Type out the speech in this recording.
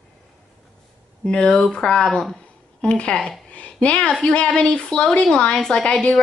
No problem. Okay. Now, if you have any floating lines like I do